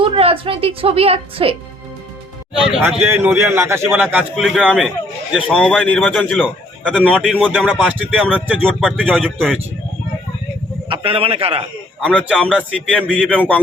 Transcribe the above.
রাজনৈতিক ছবি আঁকছে। আজকে এই নদিয়ার নাকাশিপাড়া কাঁচকুলি গ্রামে যে সমবায় নির্বাচন ছিল, তাতে 9টির মধ্যে আমরা 5টিতে আমরা হচ্ছে জোট প্রার্থী জয়যুক্ত হয়েছি। আপনারা মানে কারা? আমরা সিপিএম, বিজেপি এবং কংগ্রেস।